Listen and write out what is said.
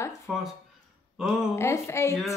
Fat. Oh, F-A-T.